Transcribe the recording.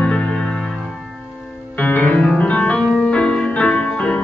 (no speech)